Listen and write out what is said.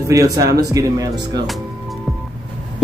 Video time. Let's get it, man. Let's go.